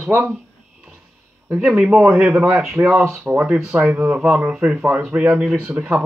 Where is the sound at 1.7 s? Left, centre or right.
Centre.